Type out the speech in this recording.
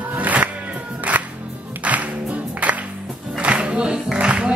Todo eso.